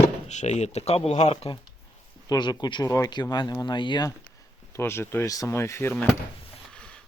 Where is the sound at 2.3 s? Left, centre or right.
Left.